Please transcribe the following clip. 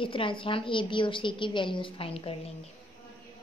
इस तरह से हम ए, बी और सी की वैल्यूज़ फाइंड कर लेंगे।